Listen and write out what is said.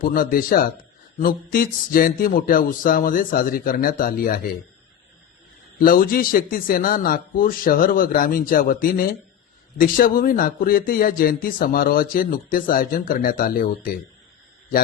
पूर्ण देशात नुकतीच जयंती मोठ्या उत्साहामध्ये साजरी करण्यात आली आहे. लहुजी शक्ती सेना नागपूर शहर व ग्रामीणच्या वतीने दीक्षाभूमी नागपूर येथे या जयंती समारोहाचे नुकतेच आयोजन करण्यात आले होते. या.